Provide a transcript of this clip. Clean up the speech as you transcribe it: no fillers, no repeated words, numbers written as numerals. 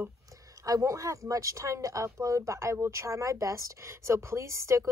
I won't have much time to upload, but I will try my best, so please stick with